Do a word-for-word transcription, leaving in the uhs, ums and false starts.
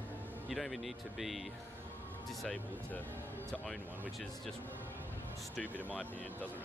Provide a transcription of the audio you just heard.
You don't even need to be disabled to, to own one, which is just stupid in my opinion. It doesn't